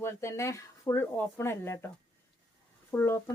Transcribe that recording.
അതുപോലെ തന്നെ full open അല്ല കേട്ടോ, ഫുൾ ഓപ്പൺ.